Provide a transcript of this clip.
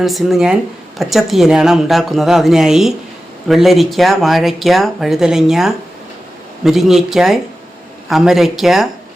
ഇന്ന് ഞാൻ പച്ചത്തീയലാണ് ഉണ്ടാക്കുന്നത്. അതിനായി വെള്ളരിക്ക, വാഴയ്ക്ക, വഴുതലങ്ങ, മുരിങ്ങയ്ക്ക, അമരയ്ക്ക,